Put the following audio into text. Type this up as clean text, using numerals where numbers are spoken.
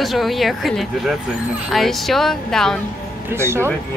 Уже уехали. А еще, да, он пришел.